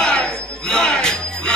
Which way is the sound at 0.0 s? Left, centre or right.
Centre.